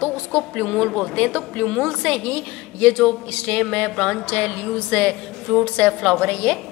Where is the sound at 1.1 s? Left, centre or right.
Left.